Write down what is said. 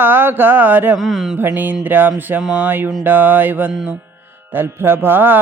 ആകാരം ഫണീന്ദ്രാംശമായുണ്ടായി വന്നു. തൽപ്രഭാ.